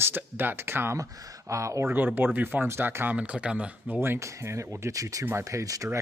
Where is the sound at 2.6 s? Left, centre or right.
Right.